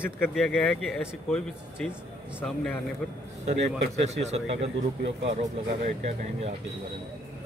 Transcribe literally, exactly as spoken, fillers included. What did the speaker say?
कर दिया गया है कि ऐसी कोई भी चीज़ सामने आने पर। सर, एक प्रत्याशी सत्ता का दुरुपयोग का आरोप लगा रहे हैं, क्या कहेंगे आप इस बारे में?